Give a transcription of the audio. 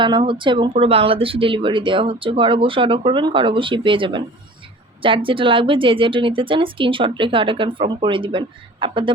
আনা হচ্ছে এবং পুরো বাংলাদেশে ডেলিভারি দেওয়া হচ্ছে। ঘরে বসে অর্ডার করবেন, ঘরে বসেই পেয়ে যাবেন। যার যেটা লাগবে, যে যেটা নিতে চান, স্ক্রিনশট রেখে অর্ডার কনফার্ম করে দিবেন। আপনাদের।